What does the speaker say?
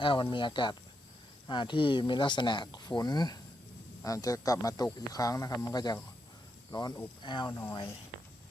อ้าวมันมีอากาศ ที่มีลักษณะฝน อาจจะกลับมาตกอีกครั้งนะครับ มันก็จะ ร้อนอบอ้าวหน่อย